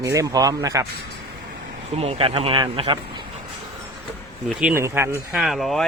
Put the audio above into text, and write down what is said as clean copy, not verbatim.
มีเล่มพร้อมนะครับ ชั่วโมงการทำงานนะครับ อยู่ที่ 1,500